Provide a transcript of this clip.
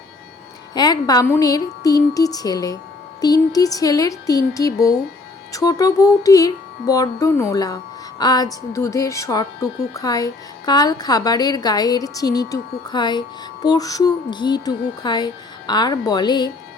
এক বামুনের তিনটি ছেলে, তিনটি ছেলের তিনটি বউ। ছোট বউটির বড্ড নোলা। আজ দুধের সরটুকু খায়, কাল খাবারের গায়ের চিনিটুকু খায়, পরশু ঘিটুকু খায়, আর বলে।